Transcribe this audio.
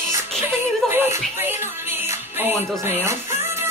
She's killing me with all that pink. Oh, and those nails.